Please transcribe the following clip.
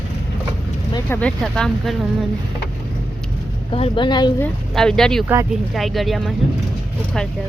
બેઠા બેઠા કામ કરવા મને ઘર બનાવ્યું છે. આવી દરિયું કાઢી છે ચાય ગળિયામાં છે ઉખાડતા.